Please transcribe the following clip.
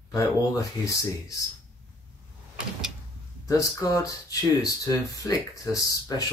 by all that he sees? Does God choose to inflict a special